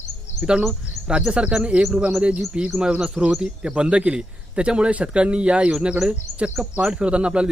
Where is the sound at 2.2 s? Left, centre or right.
Right.